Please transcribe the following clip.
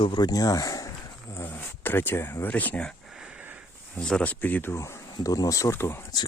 Доброго дня, 3 вересня. Зараз підійду до одного сорту.